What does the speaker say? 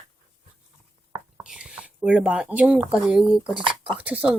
원래 막 이 정도까지 여기까지 꽉 찼었는데.